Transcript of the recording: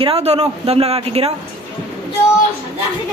गिराओ दोनों, दम लगा के गिराओ।